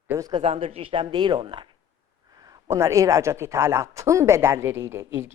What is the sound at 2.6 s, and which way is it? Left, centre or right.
A woman's voice, right.